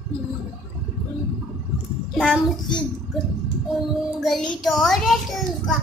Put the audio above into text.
मामू की गली तो और है।